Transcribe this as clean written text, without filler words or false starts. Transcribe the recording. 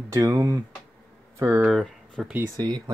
Doom for PC.